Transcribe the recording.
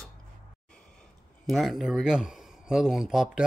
All right, there we go. The other one popped out.